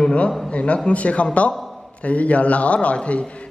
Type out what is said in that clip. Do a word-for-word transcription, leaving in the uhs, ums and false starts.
Nữa thì nó cũng sẽ không tốt. Thì giờ lỡ rồi thì.